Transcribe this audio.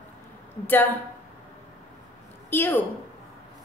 D, U.